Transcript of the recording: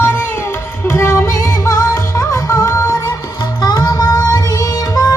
গ্রামে বা শহরে আমারই।